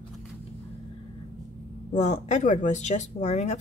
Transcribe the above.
While Edward was just warming up